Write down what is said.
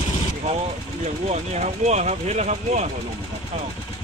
เขาเลี้ยงวัวนี่ครับวัวครับเห็นแล้วครับวัว วัวนมครับ อ้าว